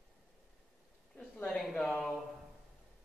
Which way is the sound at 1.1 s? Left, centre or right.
Centre.